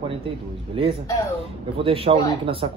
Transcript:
42, beleza? Eu vou deixar o link na sacola.